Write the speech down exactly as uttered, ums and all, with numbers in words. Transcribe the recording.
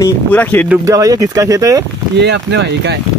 पूरा खेत डूब गया भाई. ये किसका खेत है? ये अपने भाई का है.